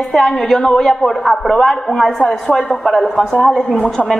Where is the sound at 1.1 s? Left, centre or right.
Centre.